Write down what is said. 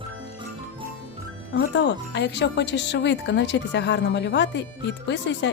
Готово! А якщо хочеш швидко навчитися гарно малювати, підписуйся.